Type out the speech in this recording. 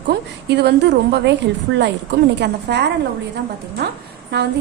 இது வந்து ரொம்பவே ஹெல்ப்ஃபுல்லாக இருக்கும். இன்றைக்கி அந்த fair and lovely தான் பார்த்தீங்கன்னா நான் வந்து